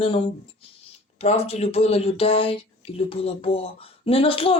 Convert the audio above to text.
Правді любила людей і любила Бога. Не на слові.